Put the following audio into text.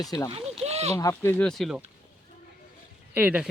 ছিলাম এবং হাফ কেজিও ছিল। এই দেখেন।